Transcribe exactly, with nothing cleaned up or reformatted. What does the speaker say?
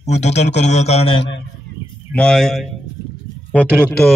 উদ্বোধন কৰিবৰ কাৰণে মই অতিৰিক্ত।